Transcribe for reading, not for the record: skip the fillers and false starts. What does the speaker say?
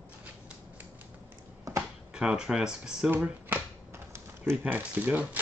Kyle Trask silver. 3 packs to go.